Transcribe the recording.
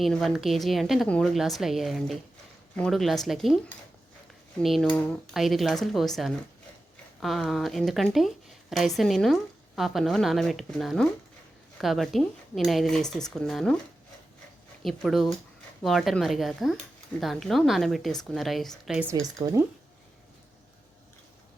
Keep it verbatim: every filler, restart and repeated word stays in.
నేను one KG అంటే నాకు మూడు గ్లాసులు అయ్యాయండి. మూడు గ్లాసులకి నేను ఐదు గ్లాసులు పోసాను. ఎందుకంటే రైస్ నేను half an hour నానబెట్టుకున్నాను కాబట్టి నేను ఐదు వేసి తీసుకున్నాను. ఇప్పుడు వాటర్ మరిగాక దాంట్లో నానబెట్టేసుకున్న రైస్ రైస్ వేసుకొని.